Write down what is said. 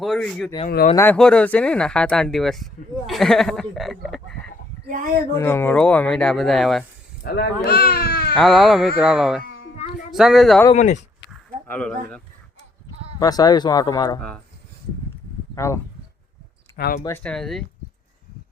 હોરવી ગયું તો એમ ના હોરવ છે ને 7-8 દિવસ રોવા માંડ્યા બધા હવે. હાલો હાલો મિત્રો, હાલો હવે સનરાઈઝ. હાલો મનીષ. હાલો, રામ રામ. બસ આવીશું આટો મારો. હા. હાલો હાલો, બસ સ્ટેન્ડ.